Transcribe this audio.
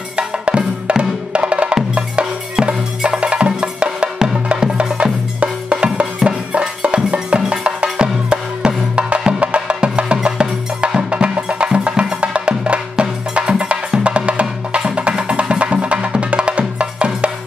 (no speech)